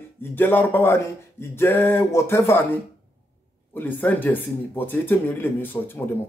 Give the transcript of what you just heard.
Ìjẹ́ Lárúbáwá ni, ìjẹ́ whatever ni, o lè send ẹ̀ sí mi, but èyí tèmi rí lèmi sọ tí mo dẹ̀ mọ̀.